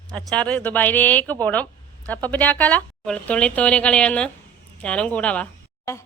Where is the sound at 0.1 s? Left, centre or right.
Centre.